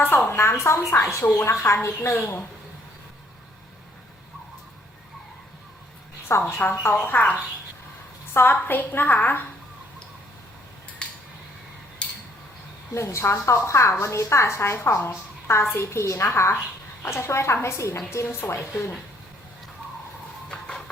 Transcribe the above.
ผสมน้ำส้มสายชูนะคะนิดนึง 2 ช้อนโต๊ะค่ะ ซอสพริกนะคะ 1 ช้อนโต๊ะค่ะ วันนี้ตาใช้ของตาซีพีนะคะ ก็จะช่วยทำให้สีน้ำจิ้มสวยขึ้น